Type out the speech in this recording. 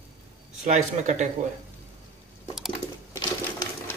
Slice में कटे हुए।